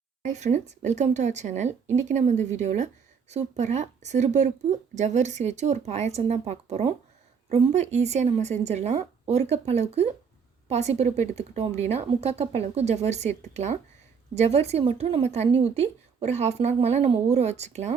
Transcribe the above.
Hi friends, welcome to our channel. இன்றைக்கி நம்ம இந்த வீடியோவில் சூப்பராக சிறுபருப்பு ஜவ்வரிசி வச்சு ஒரு பாயசம் தான் பார்க்க போகிறோம். ரொம்ப ஈஸியாக நம்ம செஞ்சிடலாம். ஒரு கப் அளவுக்கு பாசிப்பருப்பு எடுத்துக்கிட்டோம் அப்படின்னா முக்கால் கப் அளவுக்கு ஜவ்வரிசி எடுத்துக்கலாம். ஜவ்வரிசி மட்டும் நம்ம தண்ணி ஊற்றி ஒரு half an hour மேலே நம்ம ஊற வச்சுக்கலாம்.